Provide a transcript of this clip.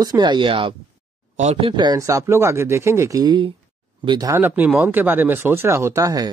उसमें आइए आप। और फिर फ्रेंड्स आप लोग आगे देखेंगे कि विधान अपनी मॉम के बारे में सोच रहा होता है।